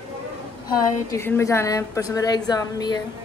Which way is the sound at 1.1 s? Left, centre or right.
Centre.